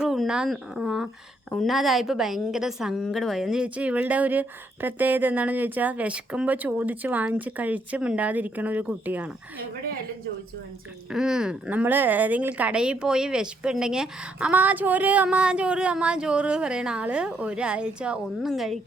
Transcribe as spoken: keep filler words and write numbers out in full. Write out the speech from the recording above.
ഉണ്ണാൻ ഉണ്ണാതായപ്പോൾ ഭയങ്കര സങ്കടമായി. എന്ന് ചോദിച്ചാൽ ഇവളുടെ ഒരു പ്രത്യേകത എന്താണെന്ന് ചോദിച്ചാൽ വിശക്കുമ്പോൾ ചോദിച്ച് വാങ്ങിച്ച് കഴിച്ച് മിണ്ടാതിരിക്കണ ഒരു കുട്ടിയാണ്. എവിടെയായാലും ചോദിച്ചു വാങ്ങിച്ചു. നമ്മൾ ഏതെങ്കിലും കടയിൽ പോയി വിശപ്പുണ്ടെങ്കിൽ അമ്മാ ചോറ്, അമ്മാ ചോറ്, അമ്മാ ചോറ് പറയണ ആൾ ഒരാഴ്ച ഒന്നും കഴി.